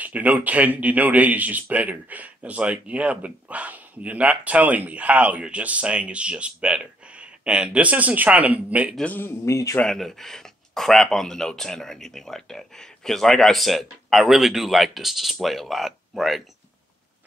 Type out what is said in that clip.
The Note 10, the Note 8 is just better. It's like, yeah, but you're not telling me how. You're just saying it's just better. And this isn't trying to make, this isn't me trying to crap on the Note 10 or anything like that. Because like I said, I really do like this display a lot, right?